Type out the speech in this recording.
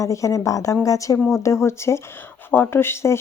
আর এখানে বাদাম গাছের মধ্যে হচ্ছে ফটো।